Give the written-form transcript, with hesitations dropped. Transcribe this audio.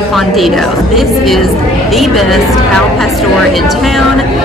Fondito. This is the best al pastor in town.